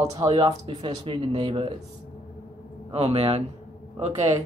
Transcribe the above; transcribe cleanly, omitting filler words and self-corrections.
I'll tell you after we finish meeting the neighbors. Oh man. Okay.